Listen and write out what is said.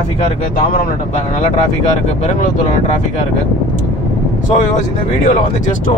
டிராஃபிக்காக இருக்குது, தாம்பரம்ல நல்லா டிராஃபிக்காக இருக்குது, பெருங்குளத்தூர்ல நல்லா டிராஃபிக்காக இருக்குது. ஸோ இந்த வீடியோவில் வந்து ஜஸ்ட்டு.